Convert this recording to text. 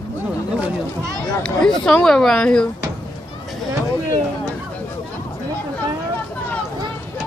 It's somewhere around here.